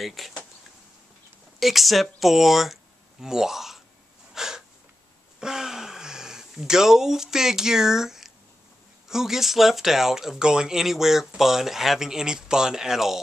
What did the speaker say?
Except for moi. Go figure who gets left out of going anywhere fun, having any fun at all.